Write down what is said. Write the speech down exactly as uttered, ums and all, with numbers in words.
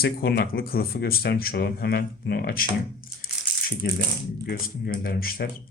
Size korunaklı kılıfı göstermiş olalım. Hemen bunu açayım. Bu şekilde gö- göndermişler.